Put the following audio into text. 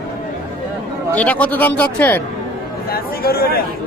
এটা কত দাম যাচ্ছেন?